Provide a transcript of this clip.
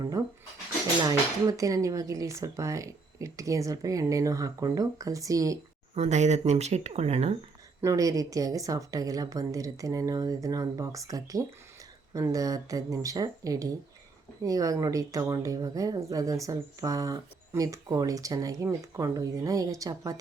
ಎಲ್ಲ ಆಯಿತು. ಮತ್ತು ನಾನು ಇವಾಗ ಇಲ್ಲಿ ಸ್ವಲ್ಪ ಹಿಟ್ಟಿಗೆ ಸ್ವಲ್ಪ ಎಣ್ಣೆನೂ ಹಾಕ್ಕೊಂಡು ಕಲಸಿ ಒಂದು 5-10 ನಿಮಿಷ ಇಟ್ಕೊಳ್ಳೋಣ. ನೋಡಿ, ಈ ರೀತಿಯಾಗಿ ಸಾಫ್ಟಾಗೆಲ್ಲ ಬಂದಿರುತ್ತೆ. ನಾನು ಇದನ್ನು ಒಂದು ಬಾಕ್ಸ್ಗೆ ಹಾಕಿ ಒಂದು 10-5 ನಿಮಿಷ ಇಡಿ. ಇವಾಗ ನೋಡಿ, ತೊಗೊಂಡು ಇವಾಗ ಅದೊಂದು ಸ್ವಲ್ಪ ಮಿದ್ಕೊಳ್ಳಿ, ಚೆನ್ನಾಗಿ ಮಿದ್ಕೊಂಡು ಇದನ್ನು ಈಗ ಚಪಾತಿ.